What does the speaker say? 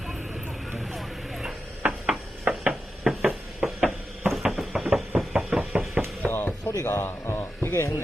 소리가, 이게.